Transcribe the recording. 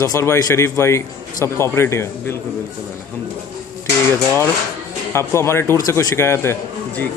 ज़फ़र भाई, शरीफ भाई सब कोऑपरेटिव है? बिल्कुल बिल्कुल, अल्हम्दुलिल्लाह। ठीक है सर। और आपको हमारे टूर से कोई शिकायत है? जी।